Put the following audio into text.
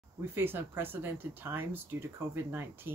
We face unprecedented times due to COVID-19.